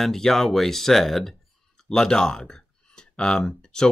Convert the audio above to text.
And Yahweh said, Ladag. So